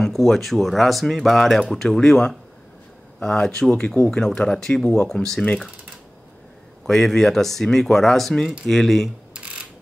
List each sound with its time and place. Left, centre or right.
0.0 s speech: centre
6.8 s speech: centre